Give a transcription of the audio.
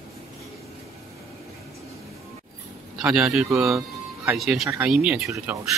他家这个海鲜沙茶意面确实挺好吃。